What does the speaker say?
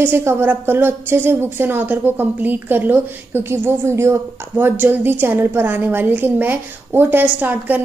से cover up कर लो, अच्छे से books and author को कंप्लीट कर लो, क्योंकि वो वीडियो बहुत जल्दी चैनल पर आने वाली है। लेकिन मैं वो टेस्ट स्टार्ट करने।